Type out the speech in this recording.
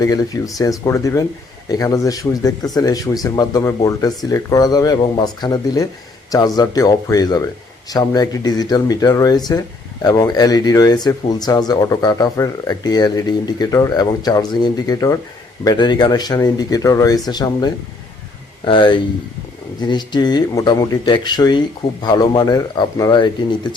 গেলে fuse change করে দিবেন। এখানে যে সুইচ দেখতেছেন, এই সুইচের মাধ্যমে ভোল্টেজ সিলেক্ট করা যাবে এবং মাঝখানে দিলে চার্জারটি অফ হয়ে যাবে। সামনে একটি ডিজিটাল মিটার রয়েছে এবং এলইডি রয়েছে, full charge auto কাট অফের একটি এলইডি ইন্ডিকেটর এবং charging indicator, battery connection indicator রয়েছে সামনে। এই জিনিসটি মোটামুটি টেকসই, খুব ভালো মানের। আপনারা এটি নিতে।